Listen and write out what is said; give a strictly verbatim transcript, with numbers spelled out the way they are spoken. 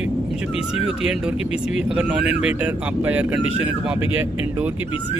जो पीसीबी होती है इंडोर की पीसीबी, अगर नॉन इन्वर्टर आपका एयर कंडीशन है तो वहाँ पे क्या है इंडोर की पीसीबी।